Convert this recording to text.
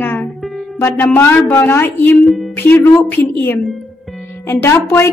Nga, bad namar ba nga im phi ruh phin im. Ynda poi.